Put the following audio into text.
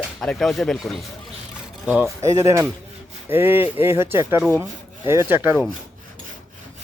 আরেকটা হচ্ছে ব্যালকনি। তো এই যে দেখেন, এই হচ্ছে একটা রুম, এই হচ্ছে একটা রুম।